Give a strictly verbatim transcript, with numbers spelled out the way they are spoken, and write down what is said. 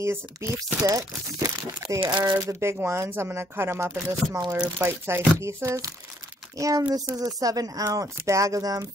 These beef sticks, they are the big ones. I'm gonna cut them up into smaller bite-sized pieces. And this is a seven ounce bag of them.